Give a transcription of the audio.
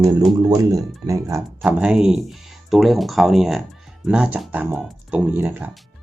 เงินล้วนๆเลยนะครับทำให้ตัวเลขของเขาเนี่ยน่าจับตามองตรงนี้นะครับ